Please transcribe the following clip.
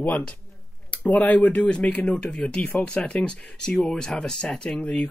Want. What I would do is make a note of your default settings, so you always have a setting that you